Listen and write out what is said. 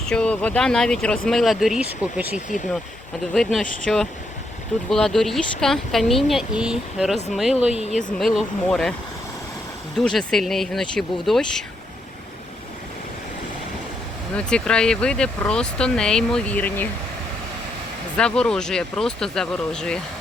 Що вода навіть розмила доріжку пішохідну. От видно, що тут була доріжка, каміння, і розмило її, змило в море. Дуже сильний вночі був дощ. Ну, ці краєвиди просто неймовірні. Заворожує, просто заворожує.